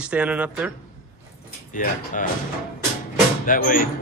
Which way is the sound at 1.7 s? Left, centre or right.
Left.